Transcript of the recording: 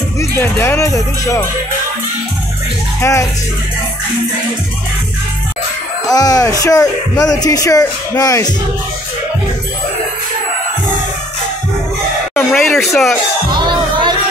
These bandanas, I think so. Hats. Shirt, another t-shirt. Nice. Some Raider socks.